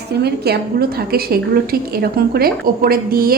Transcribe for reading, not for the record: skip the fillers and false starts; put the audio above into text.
আইসক্রিমের ক্যাপগুলো থাকে সেগুলো ঠিক এরকম করে ওপরে দিয়ে।